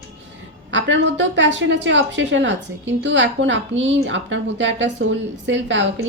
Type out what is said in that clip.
আপনার মধ্যেও প্যাশন আছে, অবসেশন আছে, কিন্তু এখন আপনি আপনার মধ্যে একটা সেলফ অ্যাওয়াকেনিং।